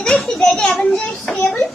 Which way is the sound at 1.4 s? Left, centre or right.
Centre.